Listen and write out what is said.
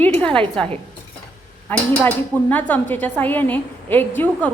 मीठ घालायचं आहे आणि ही भाजी पुन्हा चमच्याच्या साहाय्याने एकजीव करून.